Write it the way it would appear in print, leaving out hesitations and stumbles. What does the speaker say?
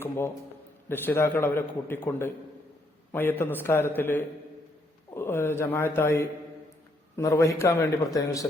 രക്ഷിതാക്കൾ അവരെ കൂട്ടിക്കൊണ്ട് മയ്യത്ത് നിസ്കാരത്തിൽ ജമാഅത്തായി നിർവഹിക്കാൻ വേണ്ടി പ്രത്യേകം.